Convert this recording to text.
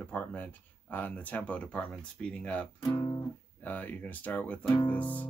Department, in the tempo department, speeding up. You're going to start with like this.